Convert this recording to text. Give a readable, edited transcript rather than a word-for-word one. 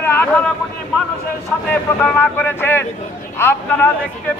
18 কোটি মানুষের সাথে প্রতারণা করেছেন। আপনারা দেখতে।